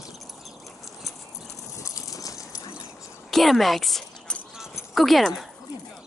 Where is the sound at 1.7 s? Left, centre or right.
Left.